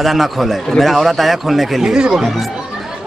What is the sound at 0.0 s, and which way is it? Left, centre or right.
Speech, centre.